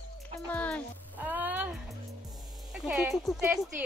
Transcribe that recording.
Come on. Okay, tasty.